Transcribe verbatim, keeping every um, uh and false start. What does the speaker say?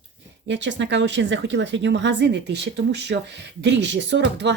Я, чесно кажучи, не захотіла сьогодні в магазин іти ще тому, що дріжджі сорок два.